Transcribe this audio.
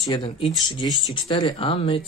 1 i 34, a my